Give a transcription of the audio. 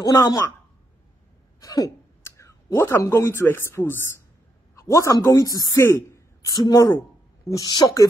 Unu ama. What I'm going to expose, what I'm going to say tomorrow will shock.